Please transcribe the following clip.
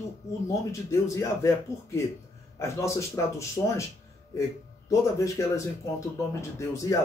O nome de Deus, Yahvé. Por quê? As nossas traduções, toda vez que elas encontram o nome de Deus, Yahvé,